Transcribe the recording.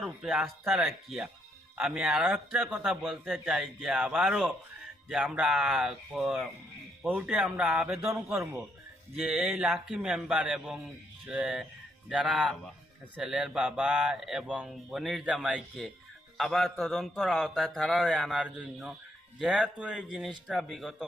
উপরে আস্থা রাখিয়া আমি আরও একটা কথা বলতে চাই যে আবারও যে আমরা কোর্টে আমরা আবেদন করব যে এই লাকি মেম্বার এবং যারা ছেলের বাবা এবং বোনের জামাইকে আবার তদন্তর আওতায় তারা আনার জন্য, যেহেতু এই জিনিসটা বিগত।